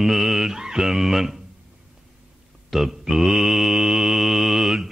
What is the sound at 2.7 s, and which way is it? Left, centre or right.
Mantra, centre.